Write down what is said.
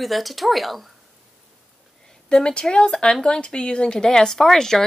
The tutorial. The materials I'm going to be using today as far as yarn